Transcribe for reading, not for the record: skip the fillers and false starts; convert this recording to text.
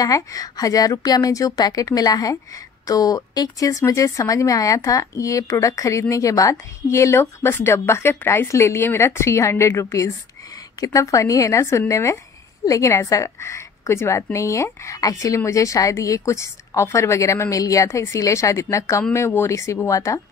है 1000 रुपया में जो पैकेट मिला है। तो एक चीज़ मुझे समझ में आया था ये प्रोडक्ट ख़रीदने के बाद, ये लोग बस डब्बा के प्राइस ले लिए मेरा 300 रुपीज़। कितना फ़नी है ना सुनने में, लेकिन ऐसा कुछ बात नहीं है। एक्चुअली मुझे शायद ये कुछ ऑफ़र वगैरह में मिल गया था, इसीलिए शायद इतना कम में वो रिसीव हुआ था।